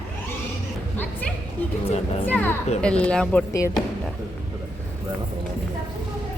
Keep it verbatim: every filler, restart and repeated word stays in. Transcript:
എല്ലാം പൊട്ടിയതുണ്ട്.